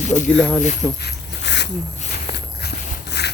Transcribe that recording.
Agila halos, no.